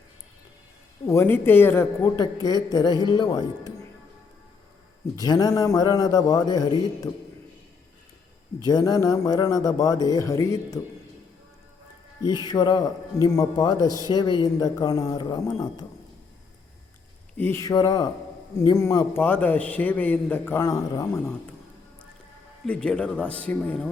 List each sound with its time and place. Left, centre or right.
1.0 s a man's voice: centre
5.1 s a man's voice: centre
8.6 s a man's voice: centre
12.5 s a man's voice: centre
17.3 s a man's voice: centre
22.6 s speech: centre